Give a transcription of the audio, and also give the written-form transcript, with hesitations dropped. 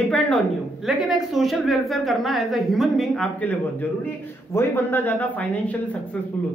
Depend on you. लेकिन एक social welfare करना as a human being आपके लिए बहुत जरूरी है। वही बंदा ज्यादा फाइनेंशियली सक्सेसफुल होता।